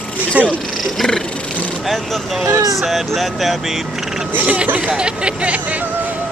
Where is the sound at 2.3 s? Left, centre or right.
Centre.